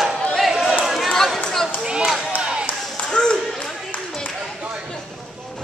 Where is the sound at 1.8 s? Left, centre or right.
Right.